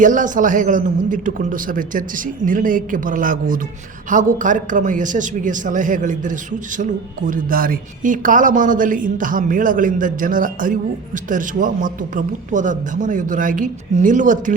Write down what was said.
ಎಲ್ಲ ಸಲಹೆಗಳನ್ನು ಮುಂದಿಟ್ಟುಕೊಂಡು ಸಭೆ ಚರ್ಚಿಸಿ ನಿರ್ಣಯಕ್ಕೆ ಬರಲಾಗುವುದು ಹಾಗೂ ಕಾರ್ಯಕ್ರಮ ಯಶಸ್ವಿಗೆ ಸಲಹೆಗಳಿದ್ದರೆ ಸೂಚಿಸಲು ಕೋರಿದ್ದಾರೆ. ಈ ಕಾಲಮಾನದಲ್ಲಿ ಇಂತಹ ಮೇಳಗಳಿಂದ ಜನರ ಅರಿವು ವಿಸ್ತರಿಸುವ ಮತ್ತು ಪ್ರಭುತ್ವದ ದಮನ ಎದುರಾಗಿ ನಿಲ್ಲುವ.